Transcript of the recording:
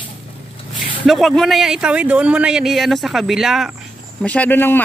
Look, wag mo na yan itawid. Doon mo na yan i-ano sa kabila. Masyado nang.